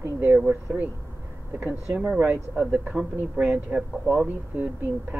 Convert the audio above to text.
There were three. The consumer rights of the company brand to have quality food being